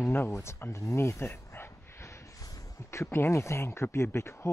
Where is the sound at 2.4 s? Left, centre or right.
Left.